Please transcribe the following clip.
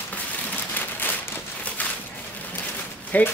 Hey.